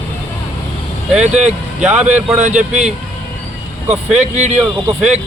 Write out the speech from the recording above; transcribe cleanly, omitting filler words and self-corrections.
ఏదైతే గ్యాప్ ఏర్పడని చెప్పి ఒక ఫేక్ వీడియో, ఒక ఫేక్.